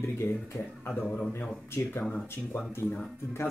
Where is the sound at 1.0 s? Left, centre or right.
Centre.